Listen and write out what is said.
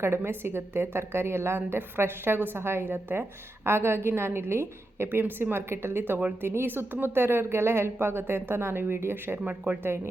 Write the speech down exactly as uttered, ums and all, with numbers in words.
ಕಡಿಮೆ ಸಿಗುತ್ತೆ ತರಕಾರಿ ಎಲ್ಲ, ಅಂದರೆ ಫ್ರೆಶ್ಶಾಗೂ ಸಹ ಇರುತ್ತೆ. ಹಾಗಾಗಿ ನಾನಿಲ್ಲಿ A P M C ಮಾರ್ಕೆಟಲ್ಲಿ ತೊಗೊಳ್ತೀನಿ. ಈ ಸುತ್ತಮುತ್ತ ಇರೋರಿಗೆಲ್ಲ ಹೆಲ್ಪ್ ಆಗುತ್ತೆ ಅಂತ ನಾನು ವಿಡಿಯೋ ಶೇರ್ ಮಾಡ್ಕೊಳ್ತಾ ಇದ್ದೀನಿ.